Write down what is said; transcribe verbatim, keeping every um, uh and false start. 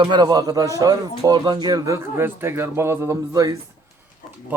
Merhaba arkadaşlar. Fuardan geldik ve tekrar mağazamızdayız.